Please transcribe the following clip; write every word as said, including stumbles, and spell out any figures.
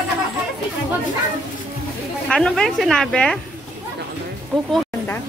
Ano ba yung sinabi? Kukuha.